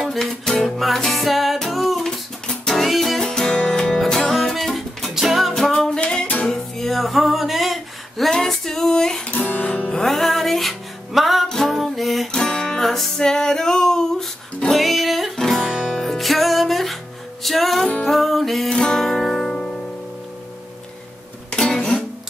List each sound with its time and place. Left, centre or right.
0.0 s music: centre
2.0 s music: centre
5.5 s music: centre
6.2 s music: left
6.5 s a sound: centre
9.3 s music: left
9.9 s music: centre
12.3 s music: centre
18.7 s music: centre
21.5 s music: centre